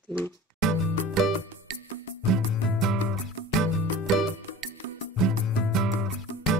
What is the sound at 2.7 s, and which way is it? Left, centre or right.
Music, centre.